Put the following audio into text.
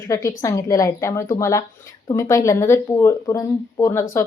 छोट्या टिप्स सांगितलेल्या आहेत. त्यामुळे तुम्ही पहिल्यांदा जर पुरणाचा स्वयंपाक.